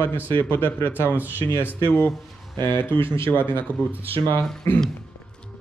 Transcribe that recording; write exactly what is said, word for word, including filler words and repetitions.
Ładnie sobie podeprę całą skrzynię z tyłu. E, tu już mi się ładnie na kobyłce trzyma.